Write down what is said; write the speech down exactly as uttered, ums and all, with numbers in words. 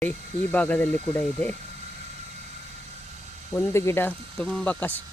ಈ ಭಾಗದಲ್ಲಿ ಕೂಡ ಇದೆ. ಒಂದು ಗಿಡ ತುಂಬ ಕಷ್ಟ.